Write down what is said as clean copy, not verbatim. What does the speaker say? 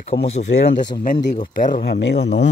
Cómo sufrieron de esos mendigos perros, amigos. No.